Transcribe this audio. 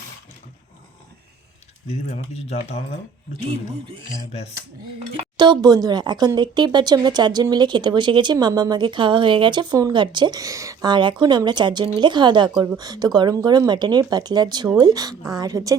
দিদি ভাই, আমার কিছু যা দাও দাও, একটু চর্বি দাও। হ্যাঁ, ব্যাস। তো বন্ধুরা, এখন দেখতেই পাচ্ছ আমরা চারজন মিলে খেতে বসে গেছি। মামা মাকে খাওয়া হয়ে গেছে, ফোন ঘাটছে। আর এখন আমরা চারজন মিলে খাওয়া দাওয়া করব। তো গরম গরম মাটনের পাতলা ঝোল আর হচ্ছে।